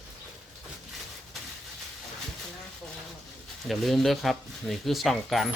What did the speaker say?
อย่าลืมเด้อครับ นี่คือช่องการ